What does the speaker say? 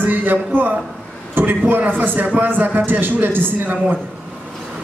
Ya mkoa tulikuwa nafasi ya kwanza kati ya shule 91.